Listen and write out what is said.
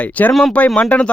చర్మంపై మంటను.